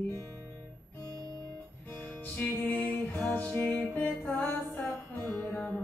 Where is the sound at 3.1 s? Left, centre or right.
Centre.